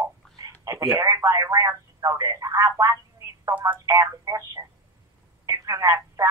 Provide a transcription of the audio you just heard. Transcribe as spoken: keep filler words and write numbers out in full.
And Yeah. everybody around should know that. How, why do you need so much ammunition if you're not selling?